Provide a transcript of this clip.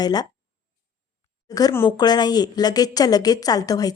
घर मोकळं नाहीये, लगेचच्या लगेच चालतं व्हायचं.